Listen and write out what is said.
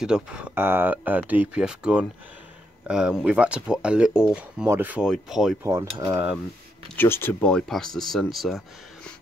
Up our DPF gun. We've had to put a little modified pipe on just to bypass the sensor.